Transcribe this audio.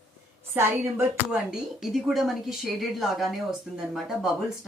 Sari number 2 అండి. ఇది కూడా మనకి షేడెడ్ లాగానే వస్తుంది అనమాట. బబుల్స్.